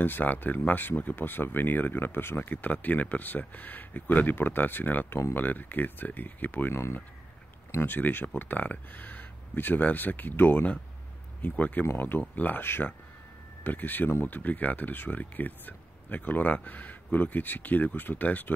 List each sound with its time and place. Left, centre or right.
0.0 s speech: left
6.7 s speech: left
7.8 s speech: left